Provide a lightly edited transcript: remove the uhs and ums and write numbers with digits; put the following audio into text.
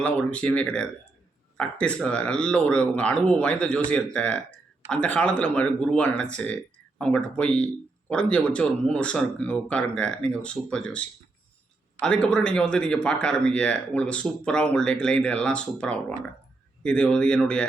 ஒரு விஷயமே கிடையாது. ப்ராக்டிஸில் நல்ல ஒரு உங்கள் அனுபவம் வாய்ந்த ஜோசியர்கிட்ட அந்த காலத்தில் மாதிரி குருவாக நினச்சி அவங்ககிட்ட போய் குறைஞ்சபட்சம் ஒரு 3 வருஷம் இருக்குங்க உட்காருங்க. நீங்கள் ஒரு சூப்பர் ஜோசி. அதுக்கப்புறம் நீங்கள் வந்து நீங்கள் பார்க்க ஆரம்பிங்க. உங்களுக்கு சூப்பராக உங்களுடைய கிளைண்ட் எல்லாம் சூப்பராக வருவாங்க. இது வந்து என்னுடைய.